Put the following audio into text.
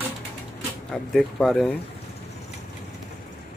आप देख पा रहे हैं।